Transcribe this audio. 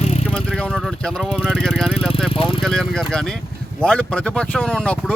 ముఖ్యమంత్రిగా ఉన్నటువంటి చంద్రబాబు నాయుడు గారు కానీ లేకపోతే పవన్ కళ్యాణ్ గారు కానీ వాళ్ళు ప్రతిపక్షంలో ఉన్నప్పుడు.